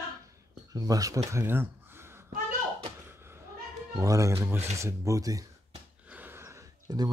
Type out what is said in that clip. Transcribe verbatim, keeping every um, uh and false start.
Je ne marche pas très bien. Voilà, regardez-moi ça, cette beauté. Regardez-moi.